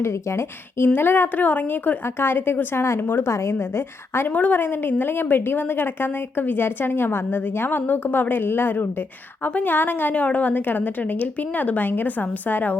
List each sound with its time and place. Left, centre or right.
0.0 s speech: left
0.9 s a woman's voice: left
2.0 s a woman's voice: left
3.0 s a woman's voice: left
3.3 s a woman's voice: left
4.3 s a woman's voice: left
10.2 s a woman's voice: left